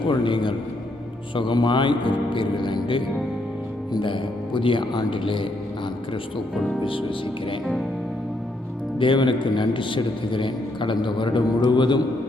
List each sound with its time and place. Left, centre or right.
0.0 s speech: left
1.4 s a man's voice: left
9.0 s a man's voice: left
11.4 s a man's voice: left